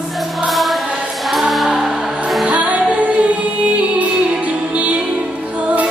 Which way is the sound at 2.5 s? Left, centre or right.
Right.